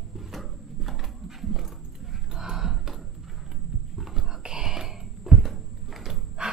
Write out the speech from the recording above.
Okay.